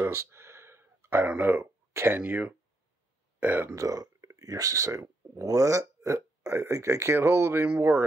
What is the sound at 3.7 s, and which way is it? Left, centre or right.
Speech, right.